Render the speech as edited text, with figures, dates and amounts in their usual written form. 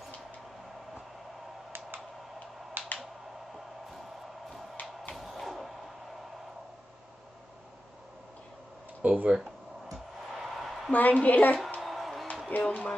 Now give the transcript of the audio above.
Over. Mind Gator. You.